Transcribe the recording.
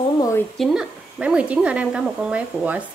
Số 19 á, máy 19 ở đây em có một con máy của.